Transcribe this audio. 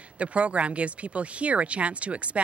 The program gives people here a chance to expand.